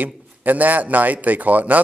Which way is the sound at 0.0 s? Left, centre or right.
Right.